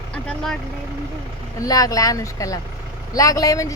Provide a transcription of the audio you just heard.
आता लागलंय म्हणजे. लागलाय अनुष्काला, लागलाय म्हणजे.